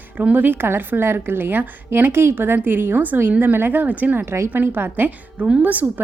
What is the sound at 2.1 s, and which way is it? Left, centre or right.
A woman's voice, right.